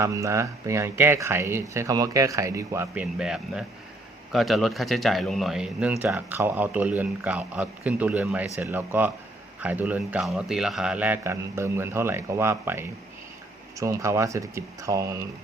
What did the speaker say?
ำนะ เป็นงานแก้ไขใช้คำว่าแก้ไขดีกว่าเปลี่ยนแบบนะ ก็จะลดค่าใช้จ่ายลงหน่อย เนื่องจากเขาเอาตัวเรือนเก่าเอาขึ้นตัวเรือนใหม่เสร็จแล้วก็ขายตัวเรือนเก่าแล้วตีราคาแลกกันเติมเงินเท่าไหร่ก็ว่าไป ช่วงภาวะเศรษฐกิจทอง